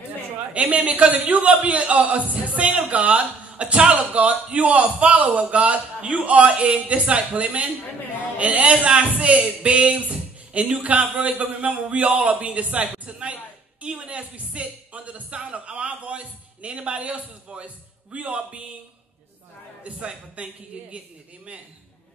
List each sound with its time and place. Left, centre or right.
0.5 s a man's voice: right
20.4 s a man's voice: right